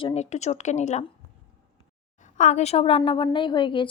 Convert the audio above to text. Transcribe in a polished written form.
জন্য একটু চটকে নিলাম। আগে সব রান্নাবান্নাই হয়ে গিয়েছে।